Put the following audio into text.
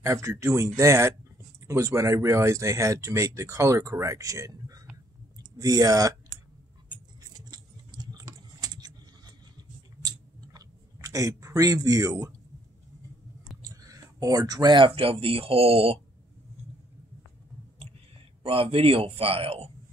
After doing that was when I realized I had to make the color correction via a preview or draft of the whole raw video file.